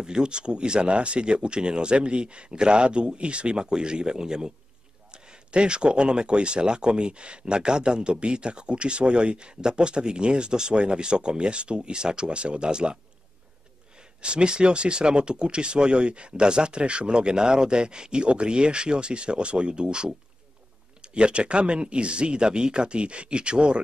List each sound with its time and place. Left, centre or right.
0.0 s speech: right